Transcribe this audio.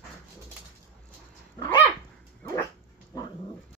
(no speech)